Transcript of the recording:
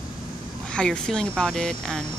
how you're feeling about it and